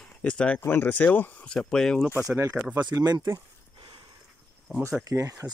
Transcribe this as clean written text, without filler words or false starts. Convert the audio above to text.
Está como en recebo, o sea, puede uno pasar en el carro fácilmente. Vamos aquí a